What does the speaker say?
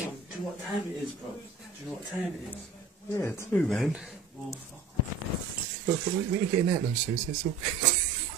Do you know what time it is, bro? Do you know what time it is? Yeah, two, man. Well, fuck off. But we ain't getting that no soon, so it's all good.